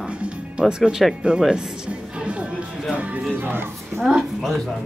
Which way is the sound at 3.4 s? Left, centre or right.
Right.